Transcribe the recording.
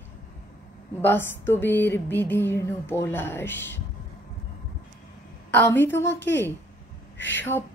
বাস্তবের বিদীর্ণ পলাশ। আমি তোমাকে সব।